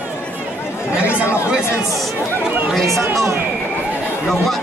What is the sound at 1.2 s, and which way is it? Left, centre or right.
Speech, left.